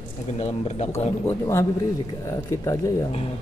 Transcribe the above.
Mungkin dalam berdakwah. Bukan cuma Habib Rizieq, kita aja yang.